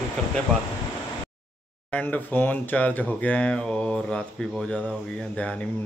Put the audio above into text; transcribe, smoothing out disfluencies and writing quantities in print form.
करते हैं बात। And phone charge हो गया है और रात भी बहुत ज़्यादा हो गई है, ध्यान ही।